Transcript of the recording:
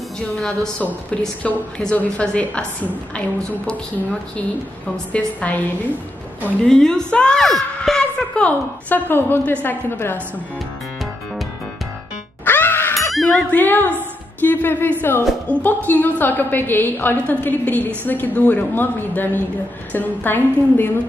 De iluminador solto, por isso que eu resolvi fazer assim. Aí eu uso um pouquinho aqui, vamos testar ele. Olha isso! Ah, socorro! Socorro, vamos testar aqui no braço. Ah, meu Deus! Que perfeição! Um pouquinho só que eu peguei, olha o tanto que ele brilha. Isso daqui dura uma vida, amiga. Você não tá entendendo.